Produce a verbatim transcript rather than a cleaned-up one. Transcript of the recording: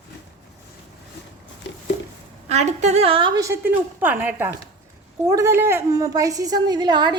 അടുത്തത് ആവശ്യത്തിന് ഉപ്പാണ് കേട്ടോ. കൂടുതൽ സ്പൈസീസൊന്നും ഇതിൽ ആഡ്.